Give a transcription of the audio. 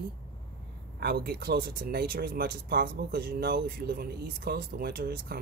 I will get closer to nature as much as possible because, you know, if you live on the East Coast, the winter is coming.